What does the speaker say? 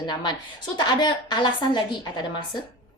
Senaman. So tak ada alasan lagi, I tak ada masa.